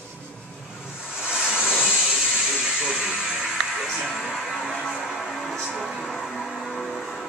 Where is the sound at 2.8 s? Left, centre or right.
Centre.